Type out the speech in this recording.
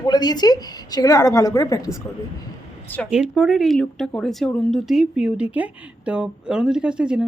বলে দিয়েছি, সেগুলো আরও ভালো করে প্র্যাকটিস করবে। এরপরের এই লুকটা করেছে অরুন্ধতী পিউদিকে। তো অরুন্ধতির কাছ থেকে জেনে।